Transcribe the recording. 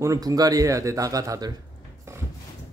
오늘 분갈이 해야 돼. 나가 다들.